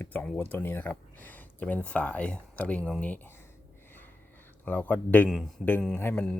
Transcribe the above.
12 โวลต์ตัวนี้นะครับ จะเป็นสายสลิงตรงนี้ เราก็ดึงให้มัน